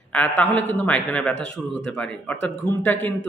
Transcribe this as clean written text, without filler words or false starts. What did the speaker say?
তাহলে কিন্তু মাইগ্রেনের ব্যথা শুরু হতে পারে। অর্থাৎ ঘুমটা কিন্তু